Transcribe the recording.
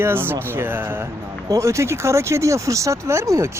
Yazık ya. O öteki kara kediye fırsat vermiyor ki.